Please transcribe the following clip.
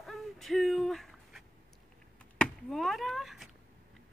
Welcome to Rada.